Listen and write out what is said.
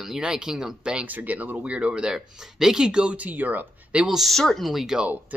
The United Kingdom banks are getting a little weird over there. They could go to Europe. They will certainly go to